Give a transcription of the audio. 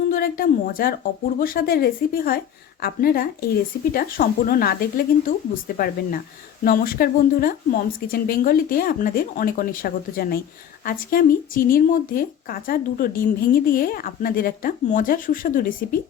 সুন্দর একটা মজার অপূর্ব স্বাদের রেসিপি হয়, আপনারা এই রেসিপিটা সম্পূর্ণ না দেখলে কিন্তু বুঝতে পারবেন না। নমস্কার বন্ধুরা, মমস কিচেন বেঙ্গলিতে আপনাদের অনেক অনেক স্বাগত জানাই। আজকে আমি চিনির মধ্যে কাঁচা দুটো ডিম ভেঙে দিয়ে আপনাদের একটা মজার সুস্বাদু রেসিপি।